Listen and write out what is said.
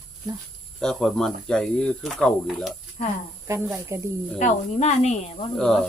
เนาะ แต่ข่อยมั่นใจคือเก่านี่ละ ค่ะ กันไว้ก็ดี เออ เก่านี่มาแน่บ่ลุง เออ